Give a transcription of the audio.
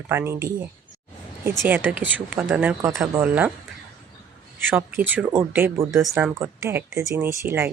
পানি দিয়ে। এই যে এত কিছু উপাদানের কথা বললাম, সব কিছুর ঊর্ধ্বে বুদ্ধ স্নান করতে একটা জিনিসই লাগে।